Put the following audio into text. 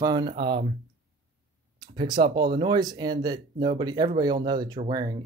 Phone picks up all the noise, and that everybody will know that you're wearing